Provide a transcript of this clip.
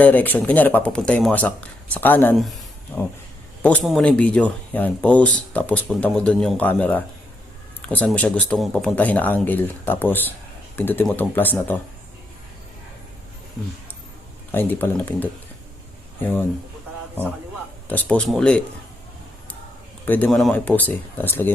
Direction. Kunyari, papapuntahin mo sa kanan. Oh. Pause mo muna yung video. Yan, pause. Tapos punta mo doon yung camera kung saan mo siya gustong papuntahin na angle. Tapos, pindutin mo tong plus na to. Ay, hindi pala napindot. Yun. Oh. Tapos pause mo uli. Pwede mo namang i-pause eh. Tapos lagay